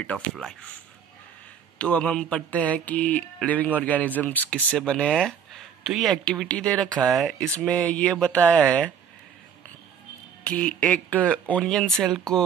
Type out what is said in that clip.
Of life. तो अब हम पढ़ते हैं कि लिविंग ऑर्गेनिजम्स किससे बने हैं। तो ये एक्टिविटी दे रखा है, इसमें ये बताया है कि एक ओनियन सेल को।